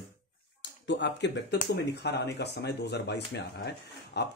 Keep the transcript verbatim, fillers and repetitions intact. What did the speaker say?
तो आपके व्यक्तित्व में निखार आने का समय दो हज़ार बाईस में आ रहा है। आप।